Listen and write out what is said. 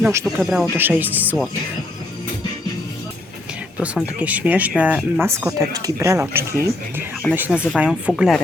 Jedną sztukę brało to 6 zł. Tu są takie śmieszne maskoteczki, breloczki. One się nazywają fuglery.